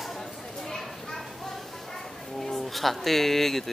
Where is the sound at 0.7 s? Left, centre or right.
Centre.